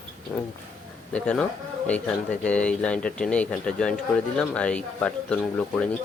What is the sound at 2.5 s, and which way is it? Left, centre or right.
Speech, centre.